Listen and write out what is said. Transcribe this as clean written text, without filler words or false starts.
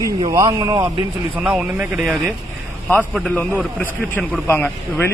இங்கே வாங்கணும் அப்படின்னு சொல்லி சொன்னால் ஒன்றுமே கிடையாது. ஹாஸ்பிட்டலில் வந்து ஒரு பிரிஸ்கிரிப்ஷன் கொடுப்பாங்க. வெளி.